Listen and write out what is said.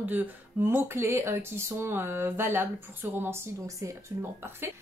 De mots-clés qui sont valables pour ce roman-ci, donc c'est absolument parfait.